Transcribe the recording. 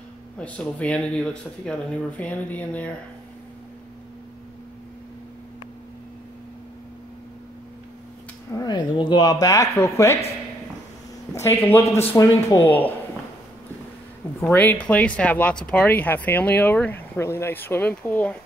Nice little vanity. Looks like you got a newer vanity in there. All right, then we'll go out back real quick. Take a look at the swimming pool. Great place to have lots of party, have family over. Really nice swimming pool.